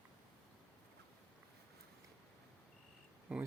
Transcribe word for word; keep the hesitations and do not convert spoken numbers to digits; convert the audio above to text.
Ось.